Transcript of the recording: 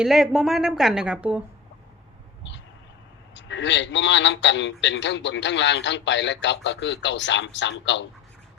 เลขบ่มานำกันนะคะปู่ เลขบ่มานำกันเป็นทั้งบนทั้งล่างทั้งไปและกลับก็คือ 9339